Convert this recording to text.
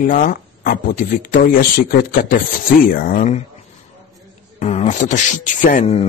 Από τη Victoria's Secret κατευθείαν. Αυτό το σουτιέν.